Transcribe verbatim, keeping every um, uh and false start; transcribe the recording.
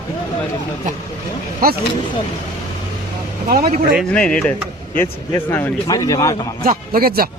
बस. मला माहिती कुठे. रेंज नाही नीट. हेच हेच नाव. जा, लगेच जा.